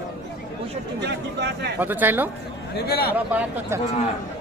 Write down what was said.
কত চাইলো? ওরা 72 চাচ্ছে।